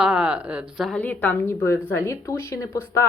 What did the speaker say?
Взагалі там ніби взагалі туші не поставила.